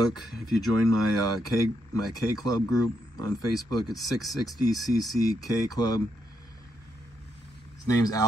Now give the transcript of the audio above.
If you join my K Club group on Facebook, it's 660cc K Club. His name's Al.